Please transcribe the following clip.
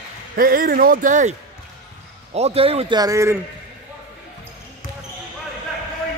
Hey, Aiden, all day. All day with that, Aiden.